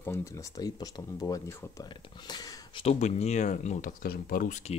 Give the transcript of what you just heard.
Дополнительно стоит, потому что, ну, бывает, не хватает. Чтобы не, ну, так скажем, по-русски.